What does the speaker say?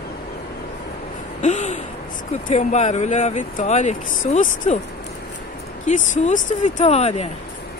Escutei um barulho, era a Vitória. Que susto! Que susto, Vitória!